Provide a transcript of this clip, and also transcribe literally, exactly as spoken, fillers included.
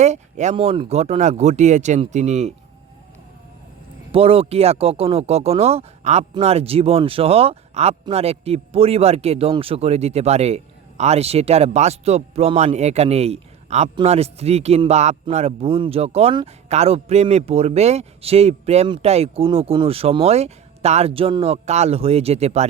এমন ঘটনা ঘটিয়েছেন তিনি। পরকীয়া কখনো কখনো আপনার জীবন সহ আপনার একটি পরিবারকে ধ্বংস করে দিতে পারে, আর সেটার বাস্তব প্রমাণ এখানেই। আপনার স্ত্রী কিংবা আপনার বোন যখন কারো প্রেমে পড়বে, সেই প্রেমটাই কোনো কোনো সময় তার জন্য কাল হয়ে যেতে পারে।